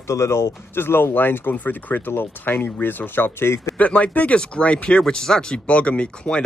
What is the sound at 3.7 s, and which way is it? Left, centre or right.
Speech, left.